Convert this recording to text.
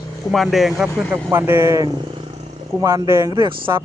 กุมารแดงครับเพื่อนครับกุมารแดง กุมารแดงเรียกทรัพย์